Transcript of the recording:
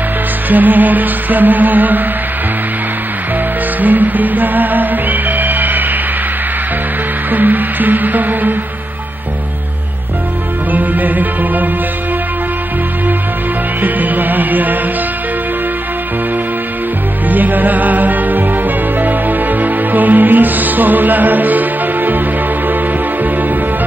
Este amor siempre irá contigo, por muy lejos que te vayas, llegará con mis olas.